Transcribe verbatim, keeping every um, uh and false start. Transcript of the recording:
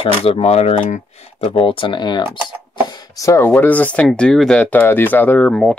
terms of monitoring the volts and amps. So what does this thing do that uh, these other multi